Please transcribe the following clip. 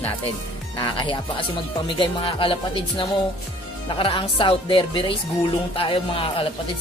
Natin. Nakakahiya pa kasi magpamigay, mga kalapatids, na mo. Nakaraang South Derby race, gulong tayo, mga kalapatids.